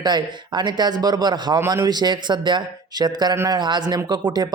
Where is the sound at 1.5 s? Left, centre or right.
Right.